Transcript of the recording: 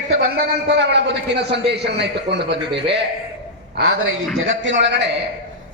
ಬಂದ ನಂತರ ಅವಳ ಬದುಕಿನ ಸಂದೇಶವನ್ನು ಇಟ್ಟುಕೊಂಡು ಬಂದಿದ್ದೇವೆ. ಆದರೆ ಈ ಜಗತ್ತಿನೊಳಗಡೆ.